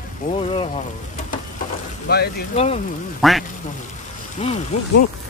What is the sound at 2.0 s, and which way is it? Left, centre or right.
Speech, left.